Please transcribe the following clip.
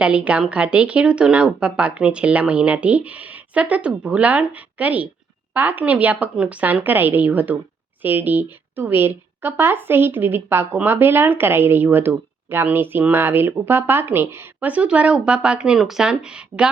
તાલી ગામ ખાતે ખેડૂતોના ઊભા પાકને છેલ્લા મહિનાથી સતત ભોલાણ કરી પાકને વ્યાપક નુકસાન કરાઈ રહ્યું હતું. શેરડી, તુવેર, કપાસ સહિત વિવિધ પાકોમાં ભેલાણ કરાઈ રહ્યું હતું. ગામની સીમમાં આવેલ ઊભા પાકને પશુ દ્વારા ઊભા પાકને નુકસાન. ગામ.